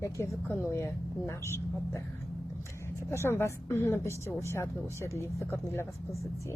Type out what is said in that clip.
Jakie wykonuje nasz oddech. Zapraszam Was, abyście usiadły, usiedli w wygodnej dla Was pozycji.